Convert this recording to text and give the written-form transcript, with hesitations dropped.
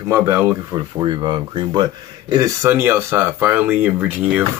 My bad, I'm looking for the 4 volume cream, but it is sunny outside finally in Virginia.